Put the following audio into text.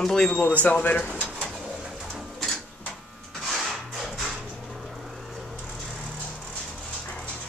Unbelievable, this elevator.